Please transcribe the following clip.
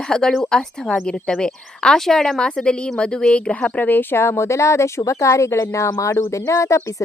ಗ್ರಹಗಳು ಅಸ್ತವಾಗಿರುತ್ತವೆ. ಆಷಾಢ ಮಾಸದಲ್ಲಿ ಮದುವೆ, ಗೃಹ ಪ್ರವೇಶ ಮೊದಲಾದ ಶುಭ ಕಾರ್ಯಗಳನ್ನು ಮಾಡುವುದನ್ನು ತಪ್ಪಿಸಬೇಕು.